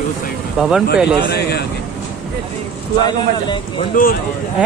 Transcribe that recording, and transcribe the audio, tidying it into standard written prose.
Bhavan palace.